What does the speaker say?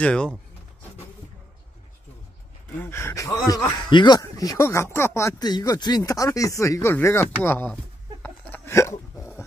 요. 이거 갖고 가면 안 돼. 이거 주인 따로 있어. 이걸 왜 갖고 와?